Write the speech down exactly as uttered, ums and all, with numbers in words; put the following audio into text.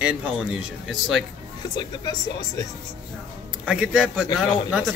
And Polynesian. It's like It's like the best sauces. I get that, but not all, not the